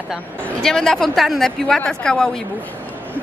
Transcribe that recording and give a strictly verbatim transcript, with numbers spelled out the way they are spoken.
Idziemy na fontannę Piłata Skała Weebów.